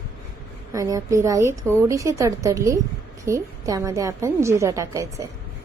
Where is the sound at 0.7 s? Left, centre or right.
Centre.